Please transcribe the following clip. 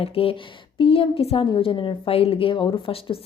PM Kisan ಯೋಜನೆ ಫೈಲ್ಗೆ ಅವರು first.